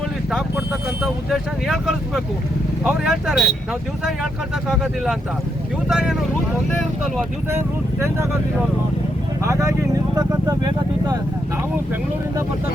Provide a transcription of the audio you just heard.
Stop ಕೊಡ್ತಕ್ಕಂಥ ಉದ್ದೇಶ ಹೇಳ್ ಕಳಿಸ್ಬೇಕು. ಅವ್ರು ಹೇಳ್ತಾರೆ, ನಾವು ದಿವಸ ಹೇಳ್ ಕಳ್ಸಕ್ ಆಗೋದಿಲ್ಲ ಅಂತ. ದಿವಸ ಏನು ರೂಲ್ಸ್ ಒಂದೇ ಇರುತ್ತಲ್ವಾ? ದಿವಸ ಏನು ರೂಲ್ಸ್ ಚೇಂಜ್ ಆಗೋದಿಲ್ವಲ್ವಾ? ಹಾಗಾಗಿ ನಿಲ್ತಕ್ಕಂಥ ವೇಗದೂತ ನಾವು ಬೆಂಗಳೂರಿಂದ ಬರ್ತಕ್ಕಂಥ.